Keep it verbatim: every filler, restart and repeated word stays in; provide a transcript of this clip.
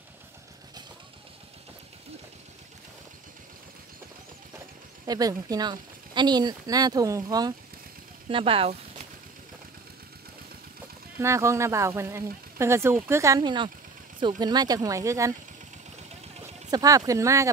ไปเบิ่งพี่น้อง อันนี้หน้าทุ่งของ น้าบ่าว หน้าของน้าบ่าวเพิ่นอันนี้เพิ่นก็สูบคือกันพี่น้อง สูบขึ้นมาจากห้วยคือกัน สภาพขึ้นมากับ